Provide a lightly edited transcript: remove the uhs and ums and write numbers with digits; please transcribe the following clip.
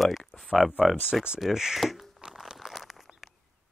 Like 5.56-ish.